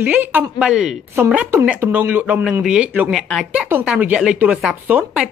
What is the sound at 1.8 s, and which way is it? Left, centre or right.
Speech, right.